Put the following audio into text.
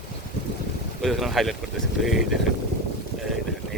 ওই দেখেন হাইলাইট করতেছি, এই দেখেন, এই দেখেন।